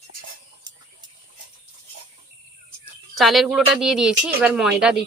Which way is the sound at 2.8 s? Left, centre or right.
Centre.